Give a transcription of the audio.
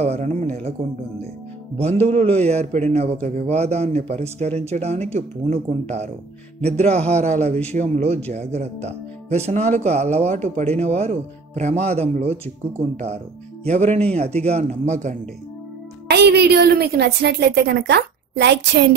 వాతావరణం నెలకొంటుంది. బంధువులలో ఏర్పడిన ఒక వివాదాన్ని పరిష్కరించడానికి పూనుకుంటారు. నిద్రాహారాల విషయంలో జాగ్రత్త. వ్యసనాలకు అలవాటు పడిన వారు ప్రమాదంలో చిక్కుకుంటారు. ఎవరిని అతిగా నమ్మకండి. ఈ వీడియోలు మీకు నచ్చినట్లయితే కనుక లైక్ చేయండి.